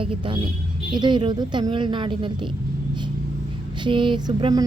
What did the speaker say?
ಆಗಿದ್ದಾನೆ. ಇದು ಇರುವುದು ತಮಿಳುನಾಡಿನಲ್ಲಿ. ಶ್ರೀ ಸುಬ್ರಹ್ಮಣ್ಯ.